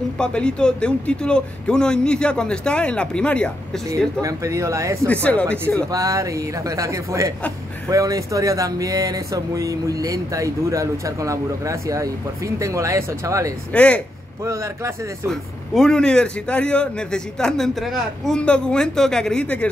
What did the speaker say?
Un papelito de un título que uno inicia cuando está en la primaria. ¿Eso es cierto? Me han pedido la ESO para participar y la verdad que fue una historia también, eso muy, muy lenta y dura, luchar con la burocracia, y por fin tengo la ESO, chavales. Puedo dar clases de surf. Un universitario necesitando entregar un documento que acredite que